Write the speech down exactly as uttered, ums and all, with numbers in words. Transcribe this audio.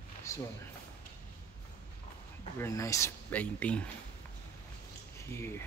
So, very nice painting here.